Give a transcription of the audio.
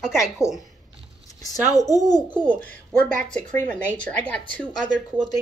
Okay, cool. So, ooh, cool. We're back to Creme of Nature. I got two other cool things.